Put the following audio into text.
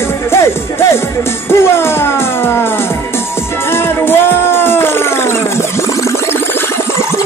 Hey, hey, hua! And one.